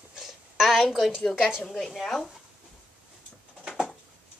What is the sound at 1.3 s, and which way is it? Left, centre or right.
Speech, centre.